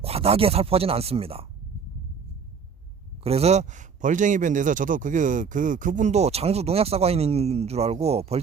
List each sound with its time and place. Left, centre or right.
0.0 s speech: right
3.2 s speech: right